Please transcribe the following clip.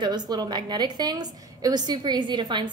Those little magnetic things. It was super easy to find.